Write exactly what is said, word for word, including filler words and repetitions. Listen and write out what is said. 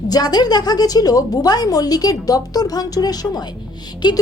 যাদের দেখা গেছিল বুবাই মল্লিকের দপ্তর ভাঙচুরের সময়। কিন্তু।